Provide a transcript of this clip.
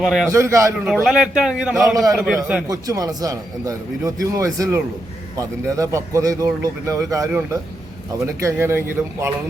പറയാ. പക്ഷെ ഒരു കാര്യമുണ്ട് കേട്ടോ. പൊള്ളലേറ്റാണെങ്കിൽ നമ്മൾ ഞാനുള്ള കാര്യം പറയാം. ഒരു കൊച്ചു മനസ്സാണ് എന്തായാലും 23 വയസ്സല്ലേ ഉള്ളൂ. അപ്പൊ അതിന്റെതായ പക്വത ഇതുള്ളൂ. പിന്നെ ഒരു കാര്യമുണ്ട്, അവനൊക്കെ എങ്ങനെയെങ്കിലും വളർന്നു.